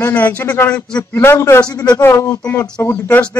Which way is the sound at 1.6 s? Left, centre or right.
Left.